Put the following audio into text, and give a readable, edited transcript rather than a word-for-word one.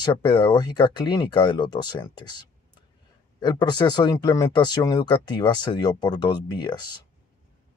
Pedagógica clínica de los docentes. El proceso de implementación educativa se dio por dos vías.